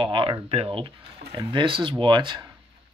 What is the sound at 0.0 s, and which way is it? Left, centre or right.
Speech, right.